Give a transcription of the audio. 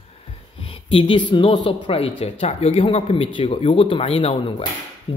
It is no surprise. 자, 여기 형광펜 밑줄 이거. 요것도 많이 나오는 거야.